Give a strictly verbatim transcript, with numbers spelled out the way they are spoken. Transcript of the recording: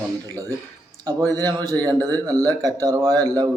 വന്നിട്ടുള്ളത്. അപ്പോൾ ഇതിന് നമ്മൾ ചെയ്യേണ്ടത് നല്ല കറ്റാർവാഴ എല്ലാ.